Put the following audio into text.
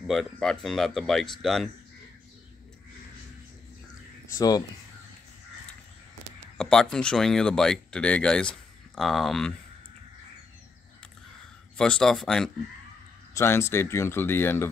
But apart from that, the bike's done. So apart from showing you the bike today, guys, first off, I try and stay tuned till the end of